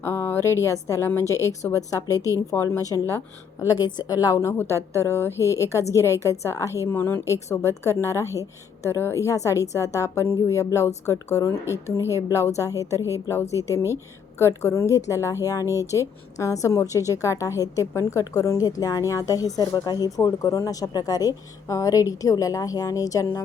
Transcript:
Ready असत्याला, म्हणजे एकसोबतच आपले 3 fall मशीनला लगेच लावणं होतात. तर हे एकाच गिरायकाचं आहे म्हणून एकसोबत करणार आहे. तर ह्या साडीचं आता आपण घेऊया ब्लाऊज कट करून. इथून हे ब्लाऊज आहे, तर हे ब्लाऊज इथे मी कट करून घेतलेलं आहे आणि याचे समोरचे जे काठ आहेत ते पण कट करून घेतले आणि आता हे सर्व काही फोल्ड करून अशा प्रकारे रेडी ठेवलेलं आहे. आणि ज्यांना